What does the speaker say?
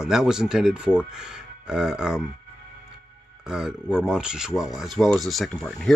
And that was intended for Where Monsters Dwell, as well as the second part. And here